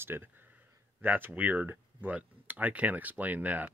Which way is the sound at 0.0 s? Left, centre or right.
Right.